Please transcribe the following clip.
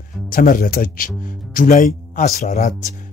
ተመረጠች። July 14።